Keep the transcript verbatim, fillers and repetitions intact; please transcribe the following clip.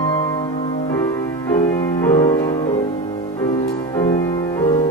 (no speech)